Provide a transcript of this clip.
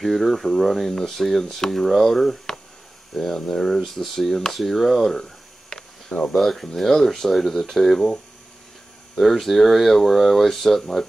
Computer for running the CNC router, and there is the CNC router. Now back from the other side of the table, there's the area where I always set my